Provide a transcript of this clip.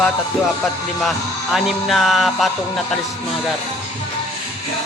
Tatlo, apat, lima, anim na patong na talis mga gar.